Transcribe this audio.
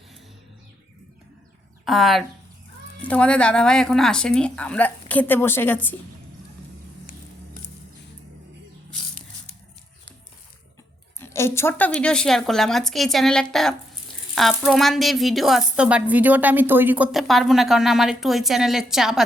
আর তোমাদের দাদাভাই এখনও আসেনি, আমরা খেতে বসে গেছি। এই ছোট্ট ভিডিও শেয়ার করলাম আজকে। এই চ্যানেলে একটা প্রমাণ দিয়ে ভিডিও আসতো, বাট ভিডিওটা আমি তৈরি করতে পারবো না, কারণ আমার একটু ওই চ্যানেলের চাপ।